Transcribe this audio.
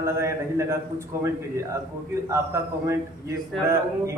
लगा या नहीं लगा कुछ कमेंट कीजिए, क्योंकि आपका कमेंट ये पूरा।